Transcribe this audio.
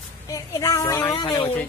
ଏଟା ଝରଣା ଇ ଫାଲେ ଅଛେ।